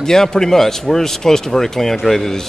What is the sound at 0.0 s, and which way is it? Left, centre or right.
A man's voice, centre.